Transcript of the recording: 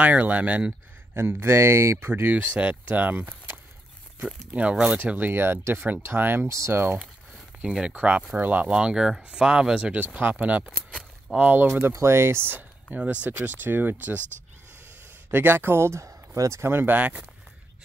Meyer lemon, and they produce at you know, relatively different times, so you can get a crop for a lot longer. Favas are just popping up all over the place. You know, this citrus too, it just, they got cold, but it's coming back.